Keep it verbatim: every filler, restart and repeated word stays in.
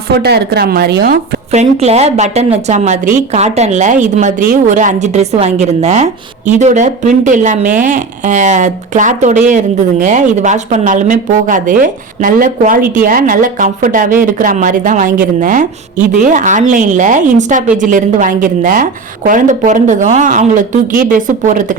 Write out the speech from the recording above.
கம்ஃபர்ட்டாக இருக்கிற மாதிரியும் ஃப்ரண்ட்ல பட்டன் வச்ச மாதிரி காட்டனில் இது மாதிரி ஒரு அஞ்சு ட்ரெஸ் வாங்கியிருந்தேன். இதோட பிரிண்ட் எல்லாமே கிளாத்தோடயே இருந்ததுங்க. இது வாஷ் பண்ணாலுமே போகாது. நல்ல குவாலிட்டியாக நல்ல கம்ஃபர்ட்டாகவே இருக்கிற மாதிரி தான் வாங்கியிருந்தேன். இது ஆன்லைனில் இன்ஸ்டா பேஜில் இருந்து வாங்கியிருந்தேன். குழந்தை பிறந்ததும் அவங்கள தூக்கி ட்ரெஸ்ஸு போடுறதுக்கு.